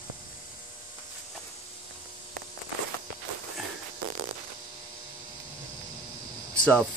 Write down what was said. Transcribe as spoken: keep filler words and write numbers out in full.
It's a